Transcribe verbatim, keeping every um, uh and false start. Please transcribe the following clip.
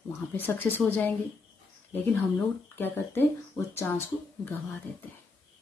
वहाँ पे सक्सेस हो जाएंगे। लेकिन हम लोग क्या करते हैं, वो चांस को गंवा देते हैं।